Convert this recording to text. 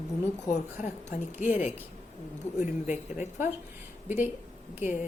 Bunu korkarak, panikleyerek bu ölümü beklemek var. Bir de